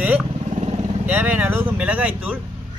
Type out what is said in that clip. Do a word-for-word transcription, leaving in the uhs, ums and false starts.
தேவையான அளவுக்கு மிளகாய் தூள்.